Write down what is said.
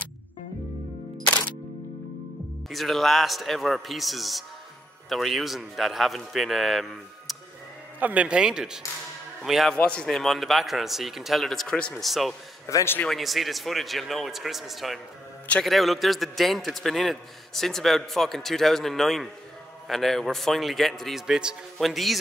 These are the last ever pieces that we're using that haven't been painted. And we have what's his name on the background, so you can tell that it's Christmas. So eventually when you see this footage, you'll know it's Christmas time. Check it out, look, there's the dent that's been in it since about fucking 2009. And we're finally getting to these bits. When these